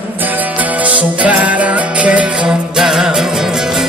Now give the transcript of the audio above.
So bad I can't come down.